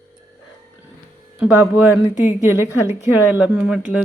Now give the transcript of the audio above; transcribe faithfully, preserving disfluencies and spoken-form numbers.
बाबू आणि ती गेले खाली खेळायला. मी म्हटलं.